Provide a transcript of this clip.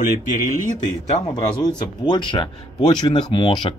Более перелитый, там образуется больше почвенных мошек.